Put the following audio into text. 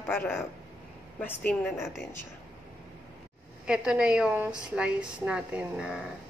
Para ma-steam na natin siya. Ito na yung slice natin na.